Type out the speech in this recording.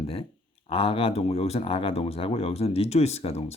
are가 여기서는 are가 동사고 여기서는 rejoice가 동사.